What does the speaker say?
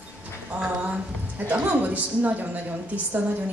Hát a hangod is nagyon-nagyon tiszta, nagyon.